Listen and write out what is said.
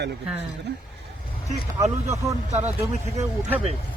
হ্যাঁ। ঠিক আলু যখন তারা জমি থেকে উঠাবে।